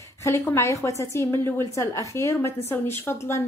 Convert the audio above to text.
خليكم معايا خواتاتي من الأول حتى الأخير، وما تنسونيش فضلا.